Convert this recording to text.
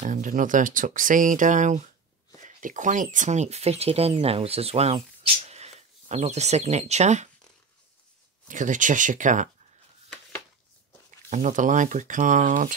And another tuxedo. They're quite tight fitted in those as well. Another signature. Look at the Cheshire Cat. Another library card.